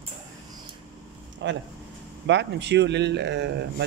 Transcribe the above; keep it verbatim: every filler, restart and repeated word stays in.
Voilà، بعد نمشيو لل.